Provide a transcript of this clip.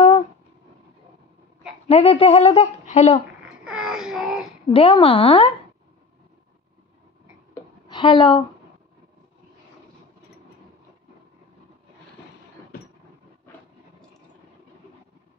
नहीं देते? हेलो दे, हेलो दे माँ, हेलो।